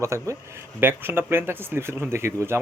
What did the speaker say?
থাকবে। ব্যাক পোর্শনটা প্লেন থাকছে, স্লিভসের পোর্শন দেখিয়ে দিব।